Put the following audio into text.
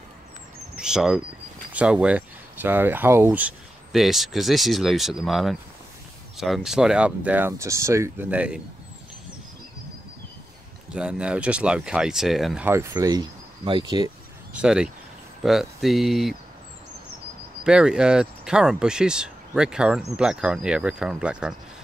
So it holds this, because this is loose at the moment. So I can slide it up and down to suit the netting. And now just locate it and hopefully make it steady. But the berry currant bushes, red currant and black currant, yeah, red currant and black currant.